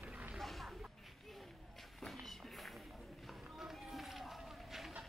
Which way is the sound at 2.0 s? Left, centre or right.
Centre.